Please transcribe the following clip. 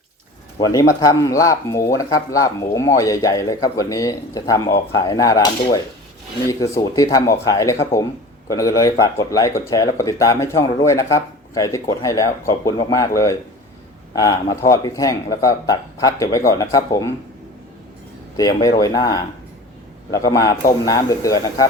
วันนี้มาทำลาบหมูนะครับ ลาบหมูหม้อใหญ่ ๆ เลยครับ วันนี้จะทำออกขายหน้าร้านด้วย นี่คือสูตรที่ทำออกขายเลยครับผมก่อนอื่นเลยฝากกดไลค์กดแชร์และกดติดตามให้ช่องเราด้วยนะครับ ใครที่กดให้แล้วขอบคุณมากๆเลย มาทอดพริกแห้งแล้วก็ตักพักเก็บไว้ก่อนนะครับ ผม เตรียมไว้โรยหน้า แล้วก็มาต้มน้ำเดือดๆนะครับ